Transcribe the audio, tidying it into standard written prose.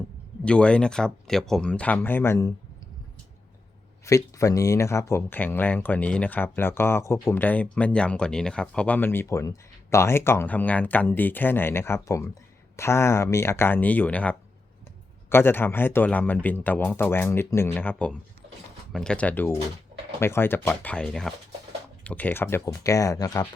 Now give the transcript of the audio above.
ย้วยนะครับ เดี๋ยวผมทำให้มัน ฟิตกว่านี้นะครับ ผมแข็งแรงกว่านี้นะครับ แล้วก็ควบคุมได้แม่นยำกว่านี้นะครับ เพราะว่ามันมีผลต่อให้กล่องทำงานกันดีแค่ไหนนะครับ ผมถ้ามีอาการนี้อยู่นะครับ ก็จะทำให้ตัวลำมันบินตะวองตะแวงนิดนึงนะครับ ผม มันก็จะดูไม่ค่อยจะปลอดภัยนะครับ โอเคครับเดี๋ยวผมแก้นะครับ